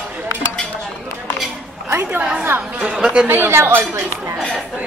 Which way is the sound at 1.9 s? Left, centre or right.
Right.